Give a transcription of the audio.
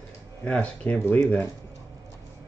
Gosh, I can't believe that.